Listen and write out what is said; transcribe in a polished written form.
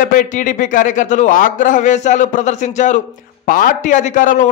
TDP కార్యకర్తలు ఆగ్రహవేశాలు ప్రదర్శించారు. Party అధికారంలో.